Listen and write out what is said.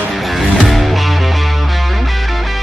(no speech)